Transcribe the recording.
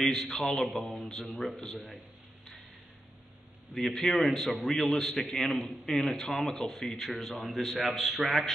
Raised collarbones and repoussé. The appearance of realistic anatomical features on this abstraction.